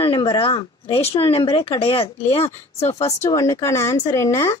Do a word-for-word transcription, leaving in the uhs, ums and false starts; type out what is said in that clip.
நம்பரா? ரேஷ்னல் நம்பரே கிடையாது இல்லையா? ஸோ ஃபஸ்ட்டு ஒன்றுக்கான ஆன்சர் என்ன?